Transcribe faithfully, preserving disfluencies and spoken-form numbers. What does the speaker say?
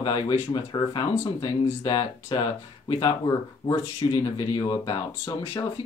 Evaluation with her, found some things that uh, we thought were worth shooting a video about. So Michelle, if you